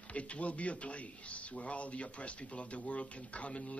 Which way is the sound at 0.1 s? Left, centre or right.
Left.